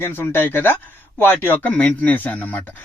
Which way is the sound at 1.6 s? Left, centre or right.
Left.